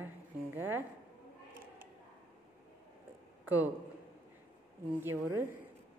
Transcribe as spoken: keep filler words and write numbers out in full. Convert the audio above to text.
இங்கே கர்வ், இங்கே ஒரு.